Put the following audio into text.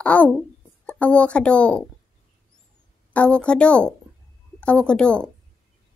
โอ้ อะโวคาโด อะโวคาโด อะโวคาโด